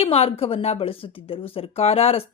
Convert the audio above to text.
ಮಾರ್ಗವನ್ನ ಬಳಸುತ್ತಿದ್ದರು. ಸರ್ಕಾರ ರಸ್ತೆ.